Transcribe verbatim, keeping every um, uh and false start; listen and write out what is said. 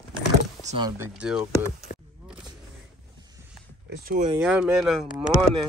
It's not a big deal, but it's two A M in the morning.